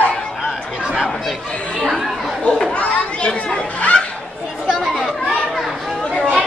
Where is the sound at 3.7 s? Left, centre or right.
Left.